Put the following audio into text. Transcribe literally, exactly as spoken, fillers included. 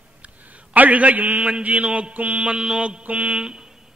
அழுகையும் அஞ்சி நோக்கும் மண்ணோக்கும்.